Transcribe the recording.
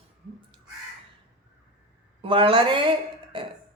വളരെ.